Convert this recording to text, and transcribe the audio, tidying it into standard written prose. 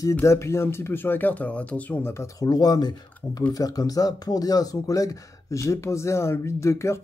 D'appuyer un petit peu sur la carte. Alors attention, on n'a pas trop le droit, mais on peut le faire comme ça pour dire à son collègue, j'ai posé un 8 de cœur.